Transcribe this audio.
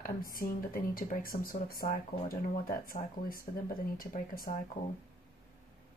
I'm seeing that they need to break some sort of cycle. I don't know what that cycle is for them, but they need to break a cycle.